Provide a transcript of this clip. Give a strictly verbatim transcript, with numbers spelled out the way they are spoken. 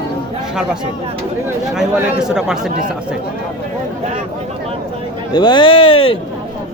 ষাড় বাছুর, শাহিওয়ালের কিছুটা পার্সেন্টেজ আছে। এ ভাই।